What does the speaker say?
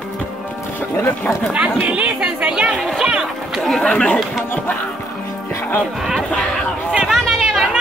Tranquilícense ya, muchachos. Se van a devanar.